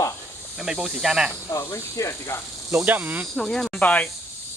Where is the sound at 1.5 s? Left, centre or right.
Left.